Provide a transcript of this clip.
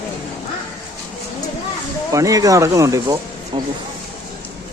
പണിയൊക്കെ നടക്കുന്നുണ്ട് ഇപ്പോൾ. നോക്കൂ.